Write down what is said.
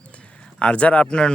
আর যারা আপনারা।